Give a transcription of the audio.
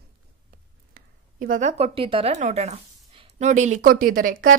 ಇವಾಗ ಕೊಟ್ಟಿದ್ದಾರೆ ನೋಡೋಣ. ನೋಡಿ, ಇಲ್ಲಿ ಕೊಟ್ಟಿದ್ದಾರೆ.